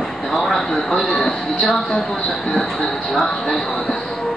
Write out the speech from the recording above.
まもなく小出です。1番線到着、お出口は左側です。